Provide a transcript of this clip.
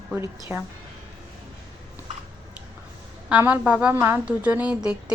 পরীক্ষা। আমার বাবা মা দুজনেই দেখতে।